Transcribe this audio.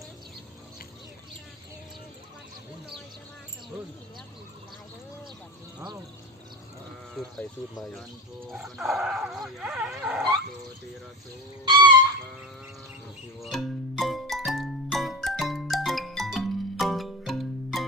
สูดไปสูดมาอยู่ จันโท ปัณณะระโส ยะถา มะณิ โชติระโส ยะถา